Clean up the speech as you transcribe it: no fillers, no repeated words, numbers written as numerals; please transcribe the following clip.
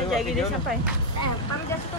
Sekejap lagi dia sampai.